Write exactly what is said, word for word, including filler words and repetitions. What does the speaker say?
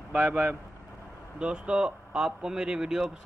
Bye bye. दोस्तों आपको मेरी वीडियो।